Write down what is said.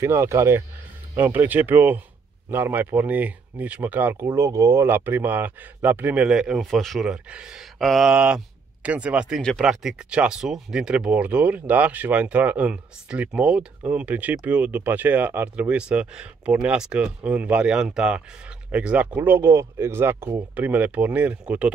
Final, care în principiu n-ar mai porni nici măcar cu logo la primele înfășurări. Când se va stinge practic ceasul dintre borduri, da, și va intra în sleep mode, în principiu după aceea ar trebui să pornească în varianta exact cu logo, exact cu primele porniri, cu tot.